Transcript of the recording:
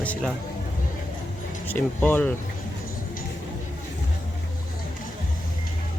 Sila. Simple.